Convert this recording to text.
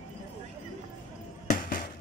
(no speech)